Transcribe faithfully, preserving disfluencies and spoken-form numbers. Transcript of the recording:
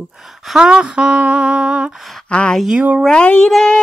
Ha ha! Are you ready?